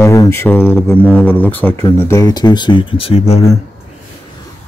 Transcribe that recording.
Here and show a little bit more what it looks like during the day too, so you can see better.